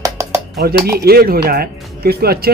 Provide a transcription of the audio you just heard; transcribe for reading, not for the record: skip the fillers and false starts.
और जब ये ऐड हो जाए तो इसको अच्छे।